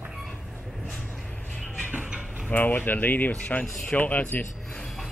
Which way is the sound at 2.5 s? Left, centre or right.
Left.